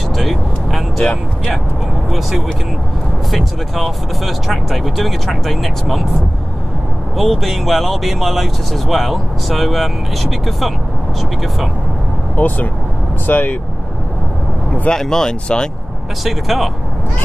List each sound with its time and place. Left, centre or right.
0.1 s vehicle: centre
3.3 s speech: centre
7.2 s speech: centre
12.4 s speech: left
14.9 s speech: centre
16.3 s speech: centre